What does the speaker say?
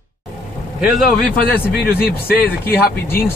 Resolvi fazer esse videozinho pra vocês aqui rapidinho.